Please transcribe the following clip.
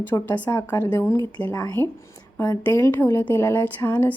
छोटासा आकार देऊन घेतलेला आहे. तेल ठेवलं, तेलाला छान.